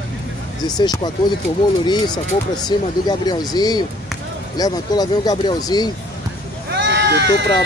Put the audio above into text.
16-14, formou o Lourinho, sacou pra cima do Gabrielzinho. Levantou, lá vem o Gabrielzinho. Botou pra